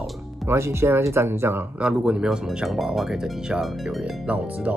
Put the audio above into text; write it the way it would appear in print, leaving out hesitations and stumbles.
了。没关系，现在就暂时这样了。那如果你没有什么想法的话，可以在底下留言，让我知道。